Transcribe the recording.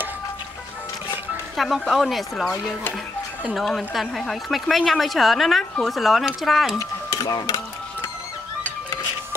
ចាបងប្អូននេះស្លយើងតំណមែនតើហើយហើយក្មេងៗញ៉ាំឲ្យច្រើនណាស់ណាព្រោះស្លនៅច្រើន បង។